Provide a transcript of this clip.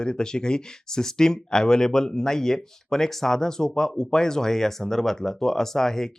तरी तशी काही सिस्टीम अवेलेबल नाही आहे. पण एक साधा सोपा उपाय जो आहे या संदर्भातला तो असा आहे की